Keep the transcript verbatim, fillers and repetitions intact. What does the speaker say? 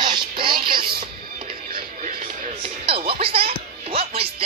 Bankus. Oh, what was that? What was that?